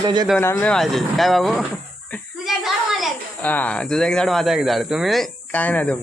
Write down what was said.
तुझे, दोन आंबे माझे. काय बाबू? तुझ्या घर मला. हा, तुझं एक झाड, माझा एक झाड. तुम्ही काय नाही.